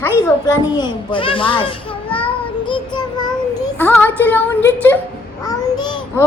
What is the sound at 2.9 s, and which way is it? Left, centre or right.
Child singing, centre.